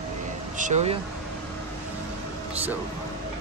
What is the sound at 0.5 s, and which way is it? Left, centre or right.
Speech, right.